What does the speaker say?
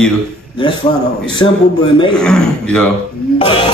That's fine though. Simple but amazing. Yeah.